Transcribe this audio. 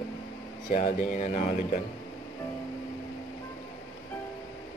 Si Alden yung nanalo dyan.